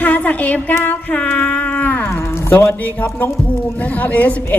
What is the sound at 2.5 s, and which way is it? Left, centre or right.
A woman's voice, left.